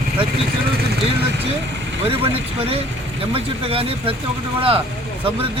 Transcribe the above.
ప్రతి చెరువుకి నీళ్ళు వచ్చి వరి పండించుకొని నిమ్మ చెట్లు కానీ ప్రతి ఒక్కటి కూడా సమృద్ధి.